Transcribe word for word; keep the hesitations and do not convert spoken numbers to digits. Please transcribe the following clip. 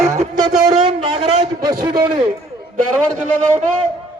ಕುಂದದವರು Nagaraj ಬಸ್ಸಿಡೋಣಿ, Dharwad ಜಿಲ್ಲಾದವರು.